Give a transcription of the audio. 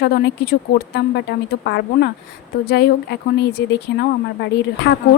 অনেক কিছু করতাম, বাট আমি তো পারবো না। তো যাই হোক, এখন এই যে দেখে নাও আমার বাড়ির ঠাকুর।